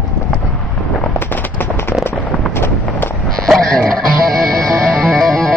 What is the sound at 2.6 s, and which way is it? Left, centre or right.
Run, left.